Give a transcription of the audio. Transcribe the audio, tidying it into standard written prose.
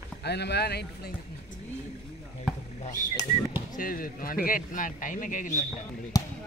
அது நம்ம நைட்டு ஃபுல்லாக இங்கே. சரி, நான் டைமே கேட்கல.